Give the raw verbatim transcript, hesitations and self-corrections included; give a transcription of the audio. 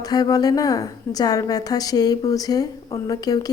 কথায় বলে না, যার ব্যথা সেই বুঝে, অন্য কেউ কি।